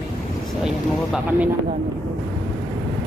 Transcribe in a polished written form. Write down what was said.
So, ayan, mababa kami ng gamit ko.